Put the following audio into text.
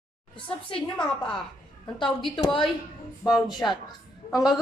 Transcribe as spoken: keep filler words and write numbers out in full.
What's up sa inyo mga paa? Ang tawag dito ay bounce shot. Ang gagawin